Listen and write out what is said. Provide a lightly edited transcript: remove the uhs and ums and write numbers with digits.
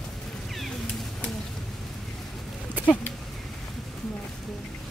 ថ្មគេ។